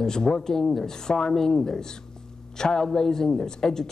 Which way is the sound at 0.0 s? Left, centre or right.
Centre.